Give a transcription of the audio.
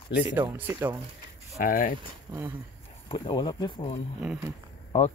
Listen. Sit down, sit down. All right. Put the hold up the phone. Okay.